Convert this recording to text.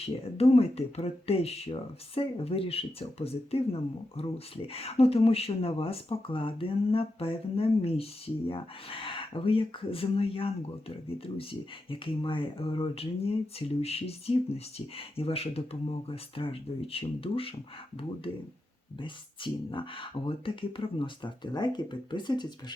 Думайте про те, що все вирішиться у позитивному руслі, ну тому що на вас покладена певна місія. Ви як земний янгол, дорогі друзі, який має вроджені цілющі здібності, і ваша допомога страждаючим душам буде безцінна. От такий прогноз. Ставте лайки, підписуйтесь, пишіть.